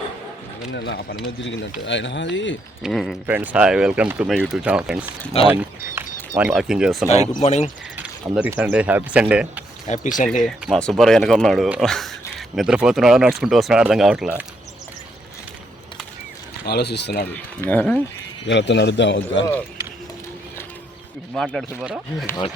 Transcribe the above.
ఆ పని మీద తిరిగినట్టు ఆయన అది. Friends, hi, welcome to my YouTube channel friends. Morning morning walking చేస్తున్నాం. Good morning. అందరికీ Sunday, happy Sunday. Happy Sunday. మా సుబ్బారావు వెనక ఉన్నాడు, నిద్రపోతున్నాడు, నడుచుకుంటూ వస్తున్నాడు, అర్థం కావట్లా. ఆలోచిస్తున్నాడు, వీళ్ళతో నడుద్దాం వద్దా. ఇప్పుడు మాట్లాడు సుబ్బారావు.